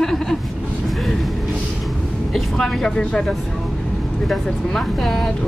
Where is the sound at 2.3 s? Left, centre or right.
Centre.